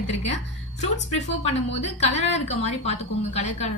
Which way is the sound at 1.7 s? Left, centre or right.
Centre.